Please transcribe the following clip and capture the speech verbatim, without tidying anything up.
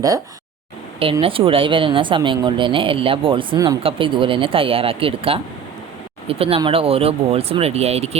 എണ്ണ ചൂടായി വരുന്ന സമയം കൊണ്ട് തന്നെ എല്ലാ ബോൾസും നമുക്കപ്പോൾ ഇതുപോലെ തന്നെ തയ്യാറാക്കി എടുക്കാം. ഇപ്പം നമ്മുടെ ഓരോ ബോൾസും റെഡിയായിരിക്കും.